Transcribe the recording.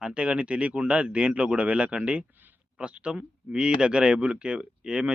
అంతేగాని తెలియకుండా దేంట్లో కూడా వెళ్ళకండి. ప్రస్తుతం మీ దగ్గర ఏమైతే.